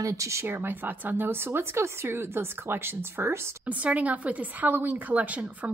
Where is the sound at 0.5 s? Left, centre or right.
Right.